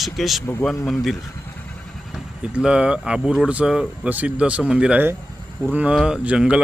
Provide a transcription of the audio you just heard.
ऋषिकेश भगवान मंदिर इथलं आबू रोडचं प्रसिद्ध असं मंदिर आहे. पूर्ण जंगल.